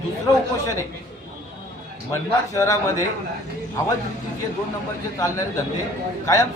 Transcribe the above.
दुसरं उपोषण आहे, मनमाड शहरामध्ये अवैध रीतीचे 2 नंबरचे चालणारे धंदे कायम.